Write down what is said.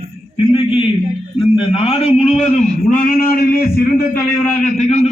இன்றைக்கு இந்த நாடு முழுவதும் உலக நாடிலே சிறந்த தலைவராக திகழ்ந்து.